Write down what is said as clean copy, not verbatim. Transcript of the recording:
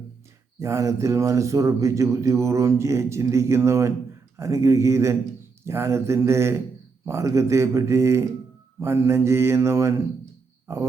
ജ്ഞാനത്തിൽ മനസ്സുറപ്പിച്ച് ബുദ്ധിപൂർവം ചിന്തിക്കുന്നവൻ അനുഗ്രഹീതൻ. ജ്ഞാനത്തിന്റെ മാർഗത്തെപ്പറ്റി മനനം ചെയ്യുന്നവൻ.